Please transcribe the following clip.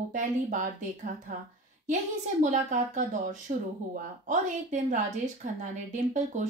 पहली बार देखा था। यहीं से मुलाकात का दौर शुरू हुआ और एक दिन राजेश खन्ना ने डिम्पल को।